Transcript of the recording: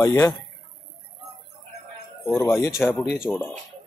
है और भाई 6 फुट ये चौड़ा।